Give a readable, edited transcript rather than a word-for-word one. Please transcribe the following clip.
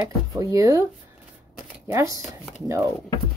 For you? Yes? No.